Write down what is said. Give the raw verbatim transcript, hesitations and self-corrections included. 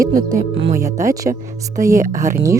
Квітнути, моя дача стає гарнішою.